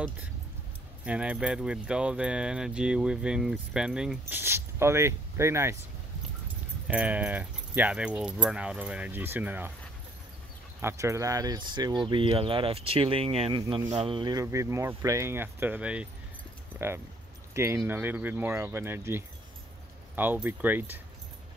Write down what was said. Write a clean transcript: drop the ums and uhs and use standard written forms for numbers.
And I bet with all the energy we've been spending, Ollie, play nice. Yeah, they will run out of energy soon enough. After that, it will be a lot of chilling and a little bit more playing after they gain a little bit more of energy. That will be great.